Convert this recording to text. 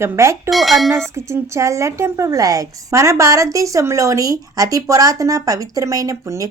Welcome back to Aruna's kitchen channel temple vlogs. మన భారతదేశంలోని అతి పురాతన పవిత్రమైన పుణ్య